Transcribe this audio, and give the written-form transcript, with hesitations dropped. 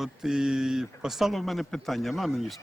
От і постало в мене питання, вона мені.